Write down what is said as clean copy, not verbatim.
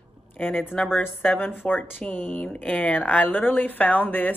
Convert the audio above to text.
And it's number 714. And I literally found this.